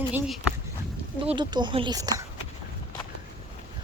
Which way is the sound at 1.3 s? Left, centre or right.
Centre.